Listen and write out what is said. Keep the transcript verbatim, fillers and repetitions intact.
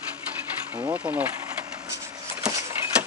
Вот оно.